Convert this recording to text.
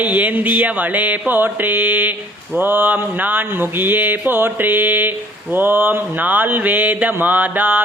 ஏந்தியவளே போற்றி. ஓம் நான்முகியே போற்றி. ஓம் நால்வேத மாதா.